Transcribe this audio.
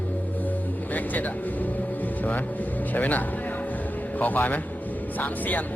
เลข7อ่ะ ใช่ไหมใช่ไหมน่ะ คอควายไหม สามเซียน